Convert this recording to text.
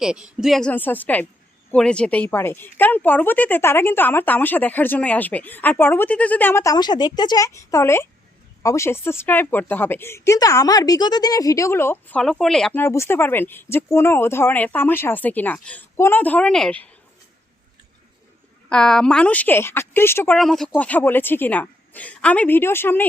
দুই একজন সাবস্ক্রাইব করে যেতেই পারে, কারণ পরবর্তীতে তারা কিন্তু আমার তামাশা দেখার জন্যই আসবে। আর পরবর্তীতে যদি আমার তামাশা দেখতে চায় তাহলে অবশ্যই সাবস্ক্রাইব করতে হবে। কিন্তু আমার বিগত দিনের ভিডিওগুলো ফলো করলে আপনারা বুঝতে পারবেন যে কোনো ধরনের তামাশা আছে কিনা, কোনো ধরনের মানুষকে আকৃষ্ট করার মতো কথা বলেছি কিনা। আমি ভিডিওর সামনে।